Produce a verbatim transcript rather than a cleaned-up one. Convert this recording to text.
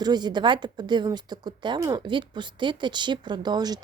Друзі, давайте подивимось таку тему: відпустити чи продовжити.